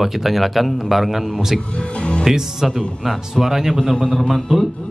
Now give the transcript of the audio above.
Kita nyalakan barengan musik. Tes 1. Nah, suaranya benar-benar mantul.